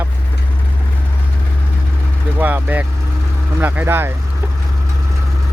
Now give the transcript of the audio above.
เรียกว่าแบก น้ำหนักให้ได้